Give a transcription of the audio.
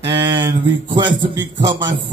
And request to become my